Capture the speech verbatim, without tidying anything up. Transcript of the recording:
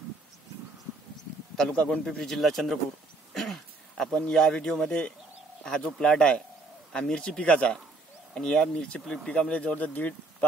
तालुका गोंडपिपरी, जिल्हा चंद्रपूर. आपण या व्हिडिओमध्ये हा जो प्लॉट आहे हा मिरची पिकाचा आहे आणि या मिरची पिकामध्ये जवळजवळ दीड.